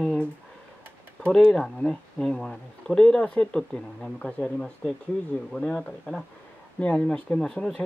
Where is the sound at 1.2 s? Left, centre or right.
Centre.